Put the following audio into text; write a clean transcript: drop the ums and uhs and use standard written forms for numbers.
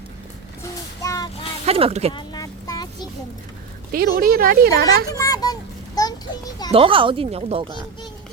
진짜가 하지마, 그렇게. 나타났다 지금. 띠로리라리라라. 하지마, 넌 틀리잖아. 너가 어디 있냐고, 너가.